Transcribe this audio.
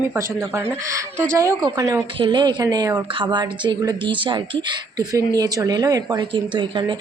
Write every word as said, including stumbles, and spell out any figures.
পছন্দ করে না। তো যাই হোক, ওখানে ও খেলে, এখানে ওর খাবার যেগুলো দিয়েছে আর কি, টিফিন নিয়ে চলে এলো। এরপরে কিন্তু এখানে।